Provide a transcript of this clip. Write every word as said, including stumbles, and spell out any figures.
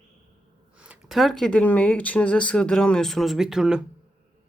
Terk edilmeyi içinize sığdıramıyorsunuz bir türlü.